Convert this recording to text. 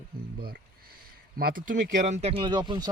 बर, मग आता तुम्ही केरन टेक्नॉलॉजी वापरून.